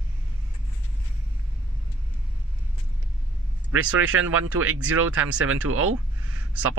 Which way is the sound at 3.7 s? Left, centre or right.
Right.